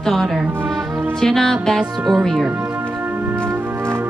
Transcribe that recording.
Daughter, Jenna Bass Orier.